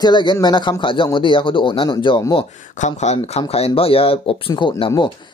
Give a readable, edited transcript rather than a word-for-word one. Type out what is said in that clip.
Telaigen maina kam ka·ja ong·ode iakode on·an on·jawa mo. Kam ka·enba ia option-ko on·a mo.